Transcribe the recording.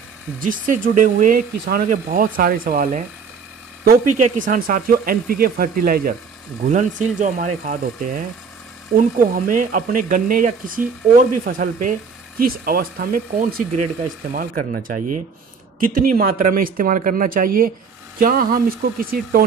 जिससे जुड़े हुए किसानों के बहुत सारे सवाल हैं। टॉपिक है किसान साथियों एनपीके फर्टिलाइजर, घुलनशील जो हमारे खाद होते हैं उनको हमें अपने गन्ने या किसी और भी फसल पे किस अवस्था में कौन सी ग्रेड का इस्तेमाल करना चाहिए, कितनी मात्रा में इस्तेमाल करना चाहिए, क्या हम इसको किसी।